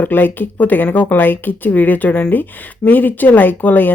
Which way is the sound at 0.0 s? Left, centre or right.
Left.